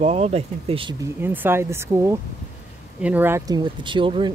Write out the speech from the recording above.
Involved. I think they should be inside the school, interacting with the children.